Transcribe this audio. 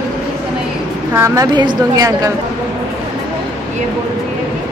हाँ मैं भेज दूंगी अंकल। ये बोल रही है।